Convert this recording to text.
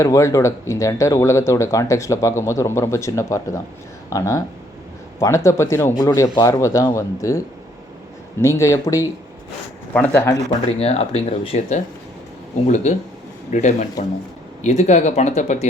வேர்ல்டோட, இந்த என்டையர் உலகத்தோட கான்டெக்ஸ்ட்டில் பார்க்கும்போது ரொம்ப ரொம்ப சின்ன பார்ட்டு தான். ஆனால் பணத்தை பற்றின உங்களுடைய பார்வை தான் வந்து நீங்கள் எப்படி பணத்தை ஹேண்டில் பண்ணுறீங்க அப்படிங்கிற விஷயத்த உங்களுக்கு டிட்டர்மைன் பண்ணும். எதுக்காக பணத்தை பற்றி?